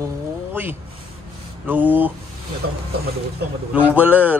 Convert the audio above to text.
ย รู เนี่ยต้องมาดู รูเบลเลอร์